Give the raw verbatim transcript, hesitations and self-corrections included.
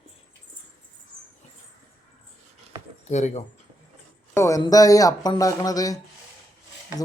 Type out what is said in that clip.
കയറിക്കോ. ഓ, എന്തായി അപ്പം ഉണ്ടാക്കണത്?